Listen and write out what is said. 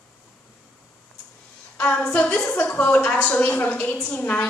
So this is a quote actually from 1890.